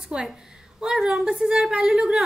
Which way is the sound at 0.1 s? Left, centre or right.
Centre.